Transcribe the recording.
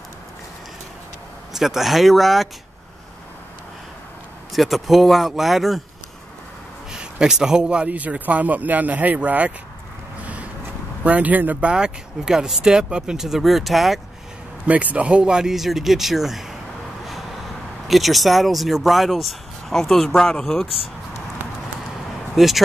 It's got the hay rack. It's got the pull-out ladder. Makes it a whole lot easier to climb up and down the hay rack. Around here in the back, we've got a step up into the rear tack. Makes it a whole lot easier to get your saddles and your bridles off those bridle hooks. This